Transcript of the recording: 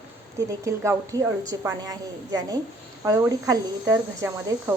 ती देखील गावठी अळूची पाने आहे, ज्याने अळूवडी खाल्ली तर घशामध्ये.